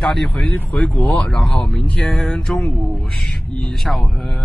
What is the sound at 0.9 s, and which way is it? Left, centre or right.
Speech, left.